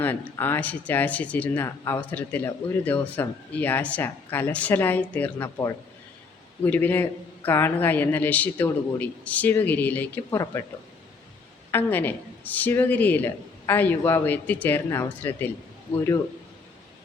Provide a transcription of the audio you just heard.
ആശിച്ചാശിച്ചിരുന്ന അവസരത്തിൽ ഒരു ദിവസം ഈ ആശ കലശലായി തീർന്നപ്പോൾ ഗുരുവിനെ കാണുക എന്ന ലക്ഷ്യത്തോടു കൂടി ശിവഗിരിയിലേക്ക് പുറപ്പെട്ടു. അങ്ങനെ ശിവഗിരിയിൽ ആ യുവാവ് എത്തിച്ചേർന്ന അവസരത്തിൽ ഗുരു.